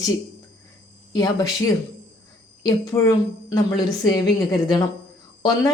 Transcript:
യാ ബഷീർ, എപ്പോഴും നമ്മളൊരു സേവിങ് കരുതണം.